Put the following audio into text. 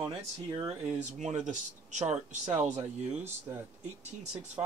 Components here is one of the chart cells I use, the 18650.